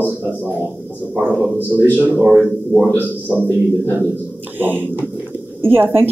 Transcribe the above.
As a part of a constellation, or it worked as something independent from? Yeah, thank